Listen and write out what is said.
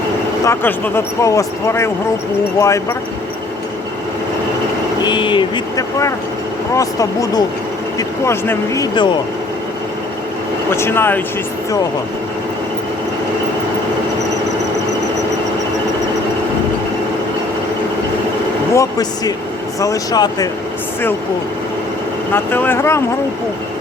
Також додатково створив групу у Viber. І відтепер просто буду під кожним відео, починаючи з цього, в описі залишати ссылку на телеграм-групу.